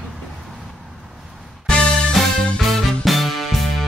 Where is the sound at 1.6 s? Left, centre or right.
Left.